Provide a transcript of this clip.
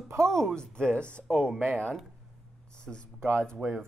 Suppose this, O man. This is God's way of